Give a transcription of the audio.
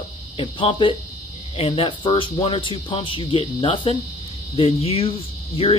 And pump it, and that first one or two pumps you get nothing, then you're